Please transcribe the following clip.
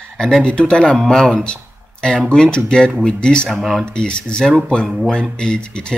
And then the total amount I am going to get with this amount is 0.18 Ethereum.